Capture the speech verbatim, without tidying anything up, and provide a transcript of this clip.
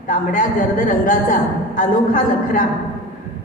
तांबड्या जर्द रंगाचा अनोखा नखरा.